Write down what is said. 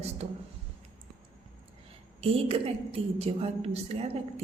असतो. एक व्यक्ती जेव्हा दुसऱ्या व्यक्ती.